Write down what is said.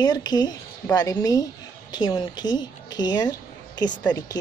Care के बारे में कि उनकी केयर किस तरीके।